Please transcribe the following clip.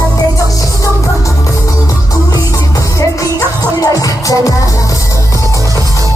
내 정신 좀 봐. 우리 집 개미가 홀려있잖아.